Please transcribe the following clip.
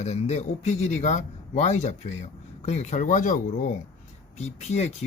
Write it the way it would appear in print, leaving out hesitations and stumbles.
되는데 OP 길이가 Y좌표예요. 그러니까 결과적으로 BP의